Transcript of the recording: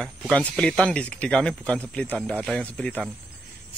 Bukan splitan, di kami bukan splitan, tidak ada yang splitan.